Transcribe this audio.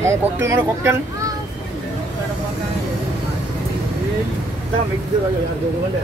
Cocktail મળો, cocktail.